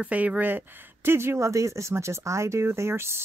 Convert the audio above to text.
Favorite? Did you love these as much as I do? They are